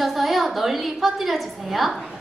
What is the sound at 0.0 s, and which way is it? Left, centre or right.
A woman's voice, centre.